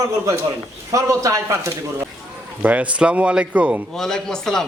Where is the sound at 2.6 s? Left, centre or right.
Centre.